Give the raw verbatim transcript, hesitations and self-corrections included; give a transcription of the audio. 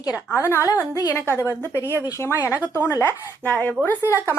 அதனால வந்து எனக்கு அது வந்து பெரிய விஷயமா எனக்கு தோணல. நான் ஒரு சில.